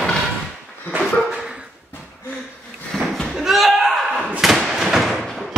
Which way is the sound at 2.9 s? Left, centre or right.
Centre.